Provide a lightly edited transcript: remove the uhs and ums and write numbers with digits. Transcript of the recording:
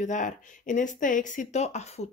Ayudar en este éxito a futuro.